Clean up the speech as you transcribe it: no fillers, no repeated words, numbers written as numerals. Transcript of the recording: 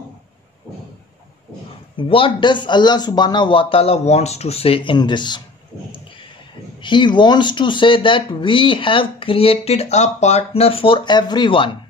What does Allah subhanahu wa ta'ala wants to say in this? He wants to say that we have created a partner for everyone.